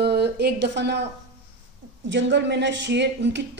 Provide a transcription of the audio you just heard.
एक दफ़ा ना जंगल में ना शेर उनकी।